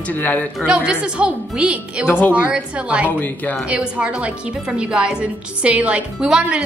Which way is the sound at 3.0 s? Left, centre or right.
Left.